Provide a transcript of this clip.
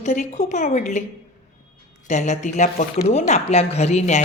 तरी खूप आवडले. त्याला तिला पकडून आपल्या घरी.